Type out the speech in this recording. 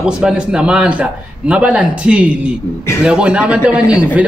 Kusibane sinamandla, ngabala ngithini, uyabona abantu abaningi vele.